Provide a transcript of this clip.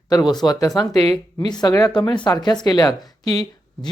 तर वसुआत्या सांगते, मी सगळ्या कमेंट सारख्याच केल्यात की.